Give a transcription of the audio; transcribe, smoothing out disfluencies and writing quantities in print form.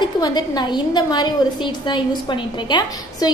அதுக்கு வந்துட்டு நான் இந்த மாதிரி ஒரு சீட்ஸ் தான் யூஸ் பண்ணிகிட்ருக்கேன். ஸோ